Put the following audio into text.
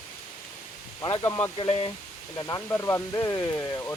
வணக்கம் மக்களே. இந்த நண்பர் வந்து ஒரு